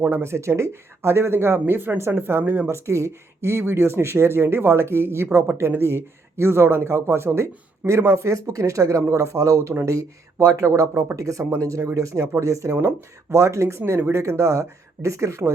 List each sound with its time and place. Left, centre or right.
0.0 s speech: right
2.6 s speech: right